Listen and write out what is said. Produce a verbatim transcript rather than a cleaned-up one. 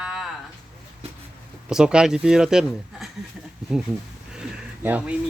ประสบการณ์กี่ปีแล้วเต้นเนี่ย ยังไม่มี